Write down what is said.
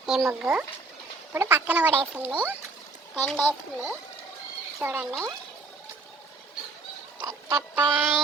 ఈ ముగ్గు. ఇప్పుడు పక్కన కూడా వేసింది, రెండు వేసింది చూడండి.